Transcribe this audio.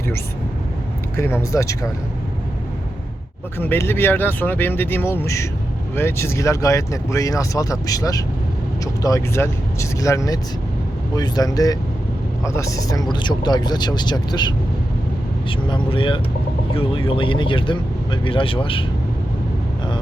Gidiyoruz. Klimamız da açık hala. Bakın belli bir yerden sonra benim dediğim olmuş ve çizgiler gayet net. Buraya yeni asfalt atmışlar. Çok daha güzel. Çizgiler net. O yüzden de ADAS sistemi burada çok daha güzel çalışacaktır. Şimdi ben buraya yola yeni girdim ve viraj var.